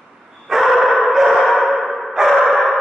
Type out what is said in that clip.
(no speech)